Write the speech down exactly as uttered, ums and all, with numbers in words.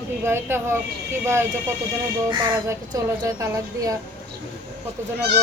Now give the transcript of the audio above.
বিবাহিত হোক কিবা এই যে কতজনের বউ মারা যায় কি চলে যায় তালাক দিয়া, কতজনের বউ।